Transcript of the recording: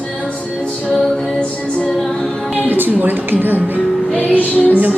근데 지금 머리 딱 괜찮은데? 완전.